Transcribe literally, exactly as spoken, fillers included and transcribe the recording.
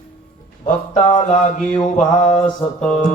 भक्ता लागी उभा सत.